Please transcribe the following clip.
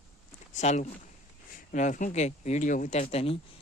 ચાલુ શું કે વીડિયો ઉતારતા નહીં.